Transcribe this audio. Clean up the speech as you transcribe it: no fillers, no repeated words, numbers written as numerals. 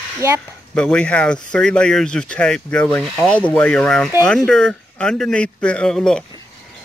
Yep. But we have 3 layers of tape going all the way around underneath the, look.